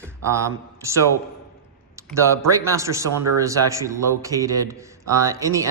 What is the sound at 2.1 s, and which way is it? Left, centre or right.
A man's voice, centre.